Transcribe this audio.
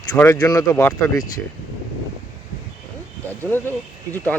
ঝড়ের জন্য তো বার্তা দিচ্ছে। তার জন্য তো কিছু টান।